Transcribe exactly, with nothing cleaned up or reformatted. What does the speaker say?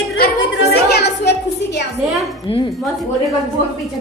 अरे वो खुशी के आंसू है, खुशी के आंसू। मौसी बोले।